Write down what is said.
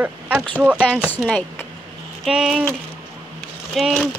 Axel and Snake. Ding, ding.